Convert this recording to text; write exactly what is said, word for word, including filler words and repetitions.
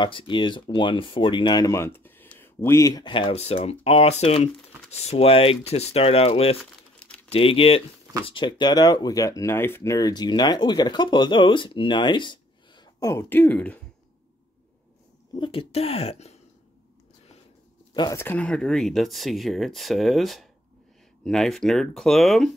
Is one forty-nine a month. We have some awesome swag to start out with. Dig it. Let's check that out. We got Knife Nerds Unite. Oh, we got a couple of those. Nice. Oh, dude. Look at that. Oh, it's kinda hard to read. Let's see here. It says Knife Nerd Club.